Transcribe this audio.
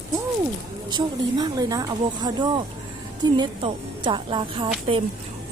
โอ้โชคดีมากเลยนะอะโวคาโด ที่เนตโตะจากราคาเต็ม